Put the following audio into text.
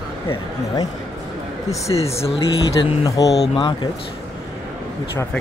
Yeah, anyway, this is Leadenhall Market, which I